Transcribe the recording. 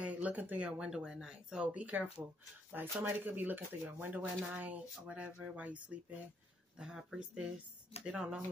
Looking through your window at night. So be careful. Like somebody could be looking through your window at night or whatever while you're sleeping. The High Priestess. They don't know who.